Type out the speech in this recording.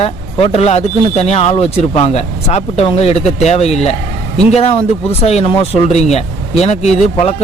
ஹோட்டலில் அதுக்குன்னு தனியாக ஆள் வச்சுருப்பாங்க. சாப்பிட்டவங்க எடுக்க தேவையில்லை. இங்கே தான் வந்து புதுசாக என்னமோ சொல்கிறீங்க. எனக்கு இது பழக்கம்.